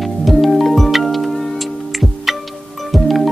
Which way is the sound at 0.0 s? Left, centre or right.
Centre.